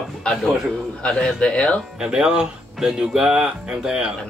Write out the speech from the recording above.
Aduh, ada RDL, RDL dan juga MTL.